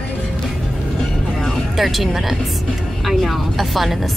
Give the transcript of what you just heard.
I know. 13 minutes. I know. Of fun in the